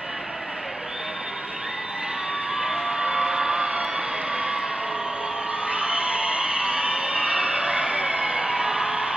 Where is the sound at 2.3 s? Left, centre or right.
Right.